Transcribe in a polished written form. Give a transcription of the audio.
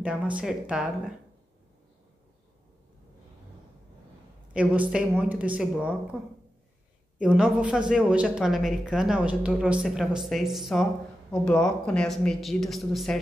Dá uma acertada. Eu gostei muito desse bloco. Eu não vou fazer hoje a toalha americana, hoje eu trouxe pra vocês só o bloco, né, as medidas, tudo certinho.